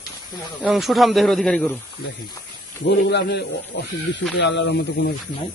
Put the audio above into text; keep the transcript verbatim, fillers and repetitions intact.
এবং সুঠাম দেহের অধিকারী গরু। দেখেন গরুগুলো আপনি অ- অসুখ বিসুখে আল্লাহর রহমতে কোনো কিছু নাই।